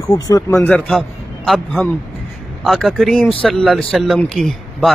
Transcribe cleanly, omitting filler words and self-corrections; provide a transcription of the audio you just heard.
खूबसूरत मंज़र था। अब हम आका करीम सल्लल्लाहु अलैहि वसल्लम की।